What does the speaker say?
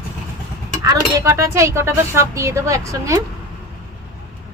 আরও যে কটা আছে এই কটা সব দিয়ে দেবো একসঙ্গে।